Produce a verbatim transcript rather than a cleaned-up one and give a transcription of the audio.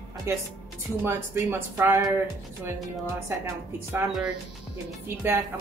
I guess two months, three months prior is when, you know, I sat down with Pete Steinberg, gave me feedback.